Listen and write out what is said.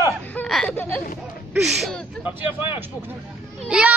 Habt ihr Feuer gespuckt? Ja!